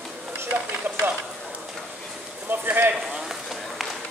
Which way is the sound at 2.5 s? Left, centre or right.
Right.